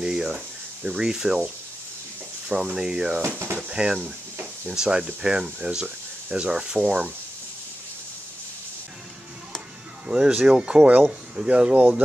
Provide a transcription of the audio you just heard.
The refill from the pen, inside the pen as our form. Well, there's the old coil. We got it all done.